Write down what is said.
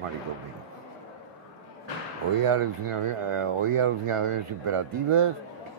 Manicomio. Oía alucinaciones imperativas.